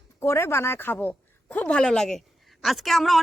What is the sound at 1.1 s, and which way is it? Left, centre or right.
A woman's voice, centre.